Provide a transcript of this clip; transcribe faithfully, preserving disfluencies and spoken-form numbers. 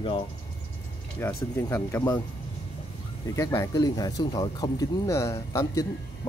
Gòn. Và xin chân thành cảm ơn. Thì các bạn cứ liên hệ số điện thoại không chín tám chín.